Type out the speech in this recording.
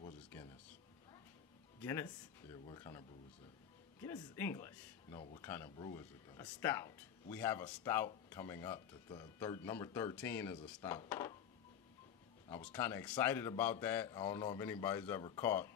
What is Guinness? Guinness? Yeah, what kind of brew is that? Guinness is English. No, what kind of brew is it though? A stout. We have a stout coming up. The third, number 13 is a stout. I was kind of excited about that. I don't know if anybody's ever caught.